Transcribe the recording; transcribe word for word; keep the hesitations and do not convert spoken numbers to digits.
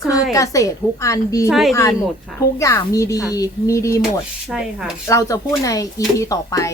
คือเกษตรทุกอันดี ใช่ ทุกอัน ดีหมดค่ะ ทุกอย่างมีดีมีดีหมด ใช่ค่ะ เราจะพูดใน อี พี ต่อไป